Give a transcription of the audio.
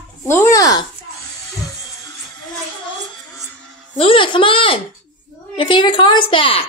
Luna! Luna, come on! Your favorite car's back!